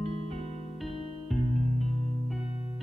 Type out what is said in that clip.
(no speech)